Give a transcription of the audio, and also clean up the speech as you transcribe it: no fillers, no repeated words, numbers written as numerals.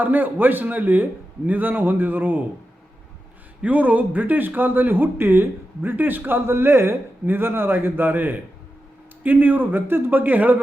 ವಯಸ್ಸಿನಲ್ಲಿ ನಿಧನ ಹೊಂದಿದರು. ಇವರು ಬ್ರಿಟಿಷ್ ಕಾಲದಲ್ಲಿ ಹುಟ್ಟಿ ಬ್ರಿಟಿಷ್ ಕಾಲದಲ್ಲೇ ನಿಧನರಾಗಿದ್ದಾರೆ. ಇನ್ನು ಇವರು ವ್ಯಕ್ತಿತ್ವ ಬಗ್ಗೆ ಹೇಳಬೇಕು.